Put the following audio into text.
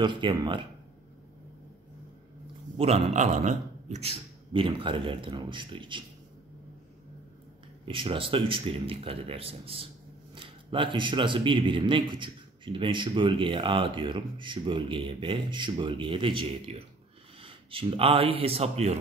Dörtgen var. Buranın alanı 3 birim karelerden oluştuğu için. Ve şurası da 3 birim dikkat ederseniz. Lakin şurası bir birimden küçük. Şimdi ben şu bölgeye A diyorum, şu bölgeye B, şu bölgeye de C diyorum. Şimdi A'yı hesaplıyorum.